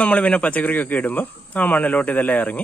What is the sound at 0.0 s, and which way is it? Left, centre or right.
Speech, centre.